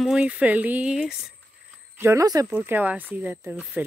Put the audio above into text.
Muy feliz. Yo no sé por qué va así de tan feliz.